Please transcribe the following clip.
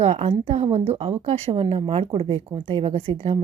ಅಂತಹ ಒಂದು ಅವಕಾಶವನ್ನು ಮಾಡಿಕೊಡ್ಬೇಕು ಅಂತ ಇವಾಗ ಸಿದ್ದರಾಮಯ್ಯ.